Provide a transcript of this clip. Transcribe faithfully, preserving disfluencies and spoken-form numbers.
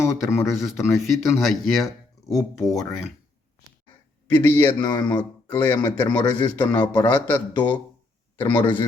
Терморезисторного фітинга є упори. Під'єднуємо клеми терморезисторного апарата до терморезисторного.